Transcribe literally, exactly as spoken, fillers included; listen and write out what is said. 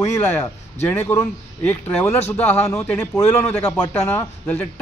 खंय लाया, जेणे करून एक ट्रॅव्हलर सुद्दां आहा न्हू, तेणी पळयलो न्हू तेका पडटना जाल्यार.